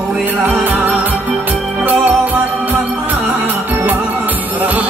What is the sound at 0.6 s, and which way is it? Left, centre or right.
Music, right.